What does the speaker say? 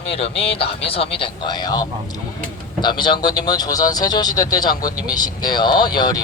이름이 남이섬이 된 거예요. 남이 장군님은 조선 세조시대 때 장군님이신데요.